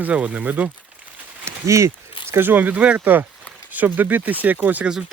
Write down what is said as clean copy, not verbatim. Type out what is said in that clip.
За одним іду. І скажу вам відверто, щоб добитися якогось результату.